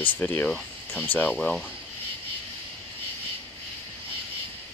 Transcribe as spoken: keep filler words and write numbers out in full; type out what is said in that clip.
This video comes out well.